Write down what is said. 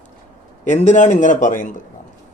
എന്തിനാണ് ഇങ്ങനെ പറയുന്നത്?